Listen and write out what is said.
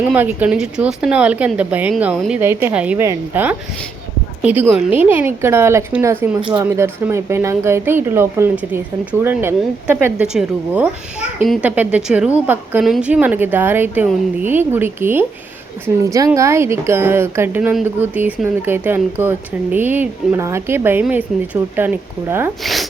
మాకు ఇక్కడ నుంచి చూస్తున్న వాళ్ళకి అంత భయంగా ఉంది. ఇదైతే హైవే అంట. ఇదిగోండి, నేను ఇక్కడ లక్ష్మీనరసింహస్వామి దర్శనం అయిపోయినాక అయితే ఇటు లోపల నుంచి తీసాను. చూడండి ఎంత పెద్ద చెరువు, ఇంత పెద్ద చెరువు పక్క నుంచి మనకి దారి అయితే ఉంది గుడికి. అసలు నిజంగా ఇది కట్టినందుకు తీసినందుకు అయితే అనుకోవచ్చండి. నాకే భయం వేసింది చూడటానికి కూడా.